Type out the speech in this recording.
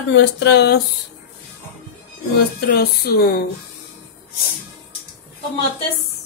Nuestros tomates.